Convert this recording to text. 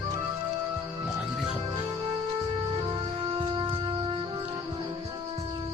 หลายอยู่เด้ครับ